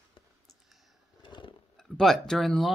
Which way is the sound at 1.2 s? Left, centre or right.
Left.